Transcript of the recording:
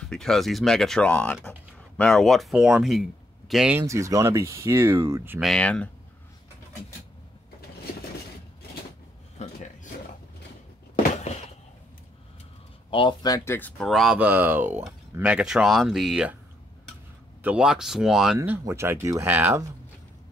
Because he's Megatron. No matter what form he gains, he's going to be huge, man. Okay, so. Authentics Bravo. Megatron, the deluxe one, which I do have.